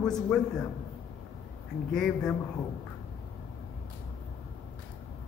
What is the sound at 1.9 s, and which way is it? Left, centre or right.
Speech, centre.